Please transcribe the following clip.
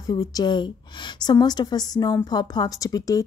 With Jay. So most of us know Mpho Popps to be dating.